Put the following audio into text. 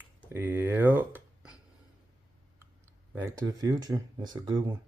Yep. Back to the Future. That's a good one.